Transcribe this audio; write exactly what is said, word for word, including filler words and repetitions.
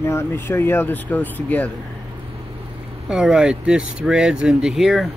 Now let me show you how this goes together. Alright, this threads into here.